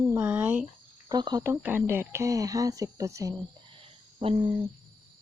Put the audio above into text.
ไม้ เพราะเขาต้องการแดดแค่ 50% วัน